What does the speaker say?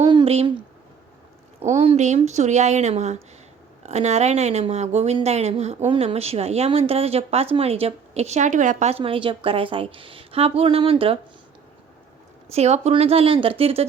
ओम ह्रीं सूर्याय नमः, नारायणाय नमः, गोविंदाय नमः, ओम नमः शिवाय या मंत्राचा जप 5 माळी जप 108 वेळा 5 माळी जप करायचा आहे. हा पूर्ण मंत्र सेवा पूर्ण झाल्यानंतर तीर्थ.